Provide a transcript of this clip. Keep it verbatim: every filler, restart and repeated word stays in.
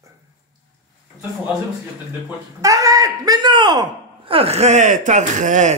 Ça, faut raser parce qu'il y a peut-être des poils qui poussent. Arrête, mais non! Arrête, arrête.